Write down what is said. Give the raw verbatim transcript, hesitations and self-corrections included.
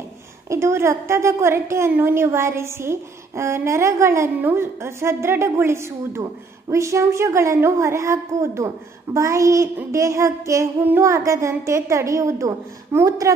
ಇದು ರಕ್ತದ ಕೊರತೆಯನ್ನು ನಿವಾರಿಸಿ ನರಗಳನ್ನು ಸದೃಢಗೊಳಿಸುವುದು, ವಿಷಾಂಶಗಳನ್ನು ಹೊರಹಾಕುವುದು, ಬಾಯಿ ದೇಹಕ್ಕೆ ಹುಣ್ಣು ಆಗದಂತೆ ತಡೆಯುವುದು, ಮೂತ್ರ.